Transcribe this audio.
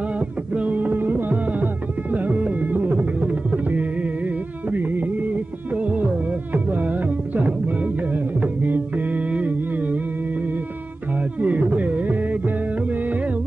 బ్రహ్మ నము దేవి సమయమిదే అతి వేగమే.